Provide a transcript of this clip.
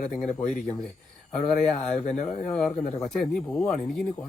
ഇങ്ങനെ പോയിരിക്കുമ്പോഴേ അവർ പറയാ, പിന്നെ ഞാൻ ഓർക്കുന്നുണ്ട്, കൊച്ചേ നീ പോവാണ്, എനിക്കിനി.